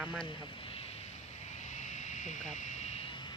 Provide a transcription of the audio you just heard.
มันครับ นี่ครับ